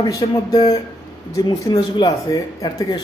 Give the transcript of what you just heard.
বিশ্বের মধ্যে যে মুসলিম দেশগুলো আছে এর থেকে।